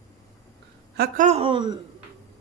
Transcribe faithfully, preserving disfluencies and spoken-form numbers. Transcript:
هكا.